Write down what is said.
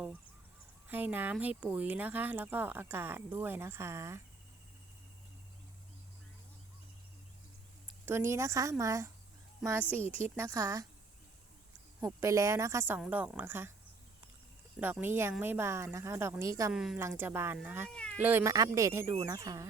ให้น้ำให้ปุ๋ยนะคะ แล้วก็อากาศด้วยนะคะ ตัวนี้นะคะมา4ทิศนะคะ หุบไปแล้วนะคะ2ดอกนะคะ ดอกนี้ยังไม่บานนะคะ ดอกนี้กำลังจะบานนะคะ เลยมาอัปเดตให้ดูนะคะ